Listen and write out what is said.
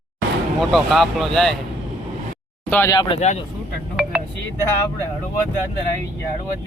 મોટો કાફલો જાય છે. તો આજે આપણે જાજો શૂટ જ ન કર્યો, સીધા આપણે હળવદ અંદર આવી ગયા. હળવદ.